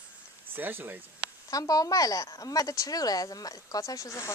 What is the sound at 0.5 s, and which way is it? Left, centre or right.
Speech, right.